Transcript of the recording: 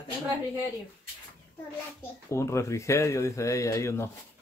Un refrigerio. Un refrigerio, dice ella, ahí uno.